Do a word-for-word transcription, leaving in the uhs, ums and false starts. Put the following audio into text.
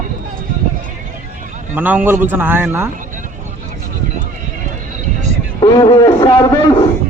మన ఒంగోలు బుల్స్ అన్న, హాయ్ అన్న. PVSR bulls.